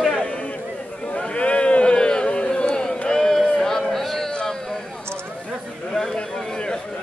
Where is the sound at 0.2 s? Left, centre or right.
Left; by 4.3 s centre.